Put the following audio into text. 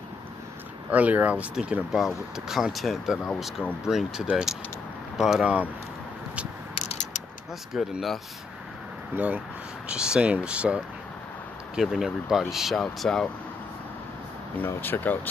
Earlier I was thinking about what the content that I was going to bring today, but that's good enough. You know, just saying what's up, giving everybody shouts out. You know, check out.